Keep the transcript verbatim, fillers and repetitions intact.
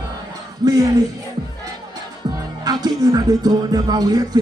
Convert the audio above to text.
Me any. A king in the town, them a wait for.